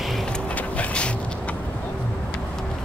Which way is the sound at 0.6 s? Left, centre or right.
Centre.